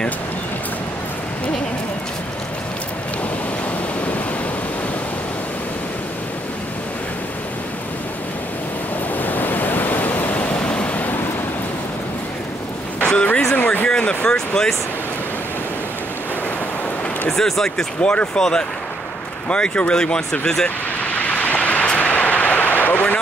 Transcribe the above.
So the reason we're here in the first place is there's like this waterfall that Mariko really wants to visit, but we're not.